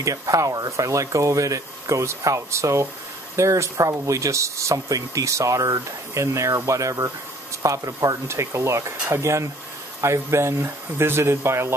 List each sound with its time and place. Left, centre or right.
0.0 s speech: right
8.3 s speech: right